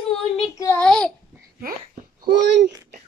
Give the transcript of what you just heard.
खून निकला है। खून।